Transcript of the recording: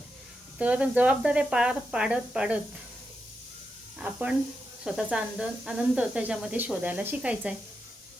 तर जबाबदाऱ्या पार पाडत पाडत आपण स्वतःचा आनंद त्याच्यामध्ये शोधायला शिकायचा आहे.